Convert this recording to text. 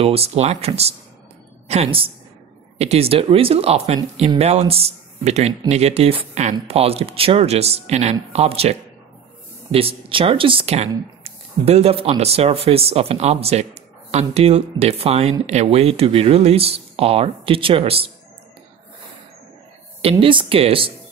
Those electrons. Hence, it is the result of an imbalance between negative and positive charges in an object. These charges can build up on the surface of an object until they find a way to be released or discharged. In this case,